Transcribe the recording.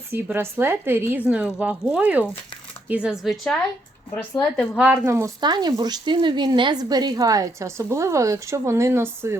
Ці браслети різною вагою, і зазвичай браслети в гарному стані бурштинові не зберігаються, особливо якщо вони носили.